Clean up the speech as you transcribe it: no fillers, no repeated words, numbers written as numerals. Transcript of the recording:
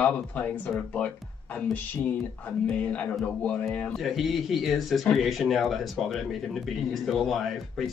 Of playing sort of like, I'm machine, I'm man, I don't know what I am. Yeah, he is his creation now that his father had made him to be. He's still alive, but he's